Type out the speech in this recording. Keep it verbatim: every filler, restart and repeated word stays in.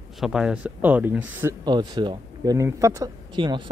车牌是二零四二次哦，员林发车，进入。